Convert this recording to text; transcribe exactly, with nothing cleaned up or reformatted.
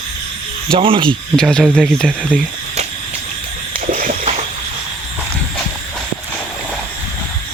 যাবো নাকি? যা যা দেখি, যা যা দেখি।